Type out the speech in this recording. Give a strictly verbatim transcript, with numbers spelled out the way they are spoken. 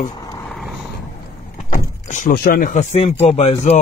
שלושה נכסים פה באזור.